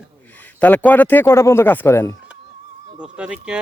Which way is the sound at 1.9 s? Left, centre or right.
Left.